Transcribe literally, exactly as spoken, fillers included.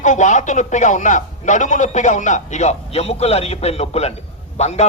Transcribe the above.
వాత నొప్పిగా ఉన్నా, నడుము నొప్పిగా ఉన్నా, ఇక ఎముకలు అరిగిపోయిన నొప్పులండి. బంగారు.